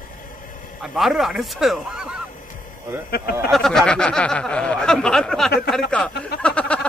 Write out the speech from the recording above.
아, 말을 안 했어요. 그래? 아, 말을 안 했다니까.